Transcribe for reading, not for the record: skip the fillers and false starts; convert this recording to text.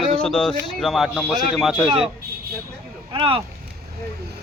210 গ্রাম 8 নম্বর সিটে মাছ হয়েছে।